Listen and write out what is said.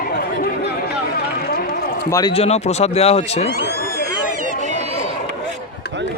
বাড়ির জন্য প্রসাদ দেওয়া হচ্ছে।